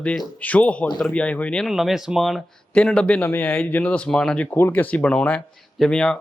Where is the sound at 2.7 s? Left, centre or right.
Centre.